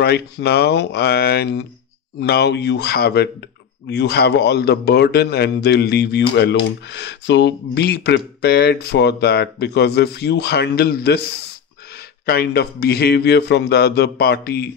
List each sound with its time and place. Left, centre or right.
0.0 s a man's voice: left
12.3 s a man's voice: left